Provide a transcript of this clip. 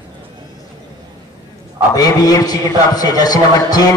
अब ABFC की तरफ से जर्सी नंबर 10।